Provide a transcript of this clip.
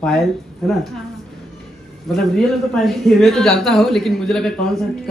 पायल है ना? हाँ। मतलब रियल में तो पायल ही है, मैं तो जानता हूँ, लेकिन मुझे लगा कौन सा।